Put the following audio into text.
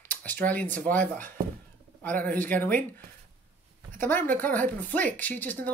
Australian Survivor. I don't know who's going to win. At the moment, I'm kind of hoping Flick. She's just in the